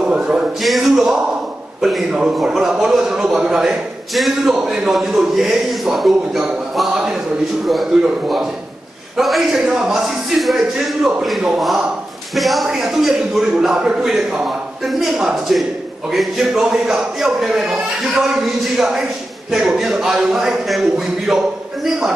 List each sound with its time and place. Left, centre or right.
0.0 s a man's voice: centre
0.6 s a man's voice: centre
9.1 s a man's voice: centre